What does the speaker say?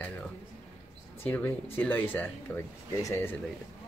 Ano? Sino ba yun? Si Loisa. Kapag kaya niya si Loisa.